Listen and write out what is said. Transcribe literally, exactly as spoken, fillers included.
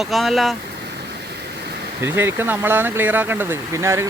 നോക്കാന്നല്ല, ഇത് ശരിക്കും നമ്മളാണ് ക്ലിയർ ആക്കേണ്ടത്. പിന്നെ ആര്?